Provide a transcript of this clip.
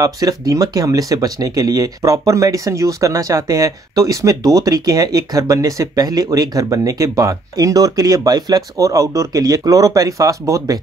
आप सिर्फ दीमक के हमले से बचने के लिए proper medicine use करना चाहते हैं तो इसमें दो तरीके हैं, एक घर बनने से पहले और एक घर बनने के बाद। इंडोर के लिए बाइफ्लेक्स और आउटडोर के लिए क्लोरोपेरिफास बहुत बेहतर।